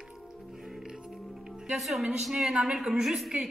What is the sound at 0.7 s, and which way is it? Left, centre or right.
Music, centre.